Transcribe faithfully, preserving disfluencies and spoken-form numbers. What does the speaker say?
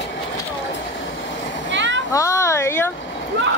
Hi.